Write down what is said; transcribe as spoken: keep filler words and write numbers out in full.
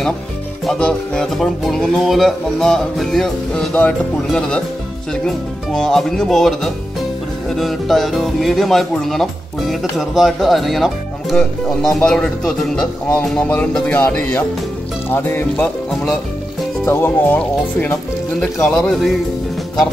അത് ഏത്തപ്പഴം പുഴുങ്ങുന്ന പോലെ നന്നാ വലിയ ഇതായിട്ട് പുഴുങ്ങരുത്, ശരിക്കും അവിഞ്ഞു പോകരുത്. ഒരു ഒരു ഒരു മീഡിയമായി പുഴുങ്ങണം. പുഴുങ്ങിയിട്ട് ചെറുതായിട്ട് അരിയണം. നമുക്ക് ഒന്നാം പാൽ ഇവിടെ എടുത്ത് വെച്ചിട്ടുണ്ട്. നമ്മൾ ഒന്നാം പാൽ കൊണ്ട് ആഡ് ചെയ്യാം. ആഡ് ചെയ്യുമ്പോൾ നമ്മൾ സ്റ്റൗ അങ്ങ് ഓഫ് ചെയ്യണം. ഇതിന്റെ കളറ് ഇത് ഈ